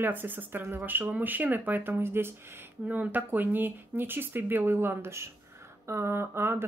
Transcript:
Со стороны вашего мужчины, поэтому здесь, ну, он такой не чистый белый ландыш, а